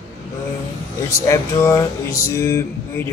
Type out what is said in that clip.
Its app drawer is made.